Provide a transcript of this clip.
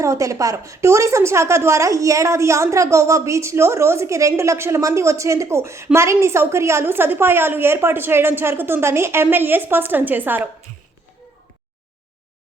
తెలిపారు. టూరిజం శాఖ ద్వారా ఈ ఏడాది ఆంధ్ర గోవా బీచ్ లో రోజుకి 2 లక్షల మంది వచ్చేందుకు మరిన్ని సౌకర్యాలు, సదుపాయాలు ఏర్పాటు చేయడం జరుగుతుందని ఎమ్మెల్యే స్పష్టం చేశారు.